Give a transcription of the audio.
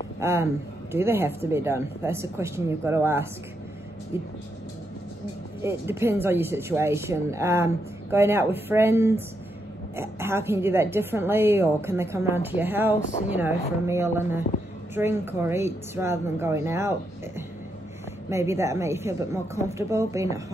Do they have to be done? That's a question you've got to ask. It depends on your situation. Going out with friends, how can you do that differently? Or can they come round to your house, you know, for a meal and a drink or eats rather than going out? Maybe that make you feel a bit more comfortable being at